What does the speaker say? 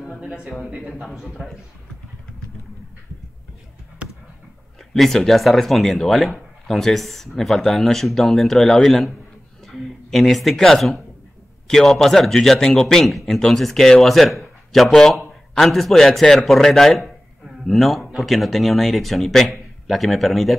De la segunda intentamos otra vez. Listo, ya está respondiendo, ¿vale? Entonces me falta no shutdown dentro de la VLAN. En este caso, ¿qué va a pasar? Yo ya tengo ping, entonces, ¿qué debo hacer? Ya puedo, antes podía acceder por red AL. No, porque no tenía una dirección IP. La que me permite.